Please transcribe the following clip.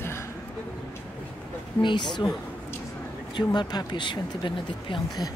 W miejscu, gdzie umarł papież święty Benedykt V.